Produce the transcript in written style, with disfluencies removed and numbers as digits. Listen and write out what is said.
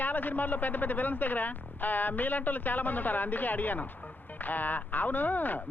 చాలా సినిమాల్లో పెద్ద పెద్ద విలన్స్ దగ్గర మీలాంటి వాళ్ళు చాలా మంది ఉంటారు, అందుకే అడిగాను. అవును.